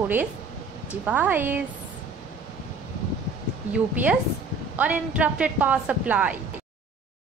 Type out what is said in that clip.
Storage device. UPS, uninterrupted power supply.